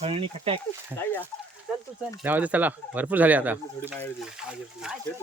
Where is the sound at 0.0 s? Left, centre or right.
Right.